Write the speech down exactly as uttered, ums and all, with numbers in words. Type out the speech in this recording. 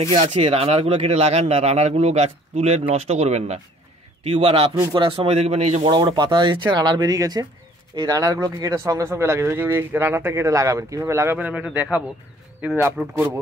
অনেকে আছে রানারগুলো কেটে লাগান না, রানারগুলো গাছ তুলে নষ্ট করবেন না। টিউবার আপরুট করার সময় দেখবেন এই যে বড় বড় পাতা যাচ্ছে, রানার বেরিয়ে গেছে, এই রানারগুলোকে কেটে সঙ্গে সঙ্গে লাগিয়ে, ওই যে এই রানারটা কেটে লাগাবেন। কীভাবে লাগাবেন আমি একটু দেখাবো, কিন্তু আপলোড করবো।